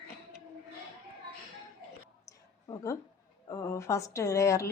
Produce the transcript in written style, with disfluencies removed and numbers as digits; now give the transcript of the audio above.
നമുക്ക് ഫസ്റ്റ് ലെയറിൽ.